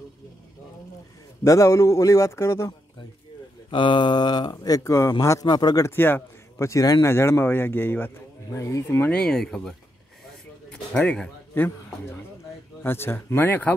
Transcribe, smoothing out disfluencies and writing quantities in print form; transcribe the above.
દાદા, ઓલી વાત કરો તો, એક મહાત્મા પ્રગટ થયા પછી રાયણના ઝાડમાં વયા ગયા, એ વાત. એ તો મને નથી ખબર ખરેખર. એમ? અચ્છા. મને ખબર.